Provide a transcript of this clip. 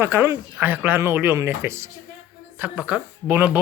Bakalım ayaklarına oluyor mu nefes? Tak bakalım. Bunu.